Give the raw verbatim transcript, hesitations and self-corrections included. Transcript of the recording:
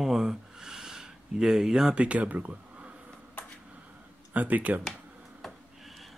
Euh, il est, il est impeccable, quoi. Impeccable.